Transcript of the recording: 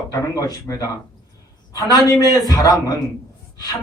없다는 것입니다. 하나님의 사랑은.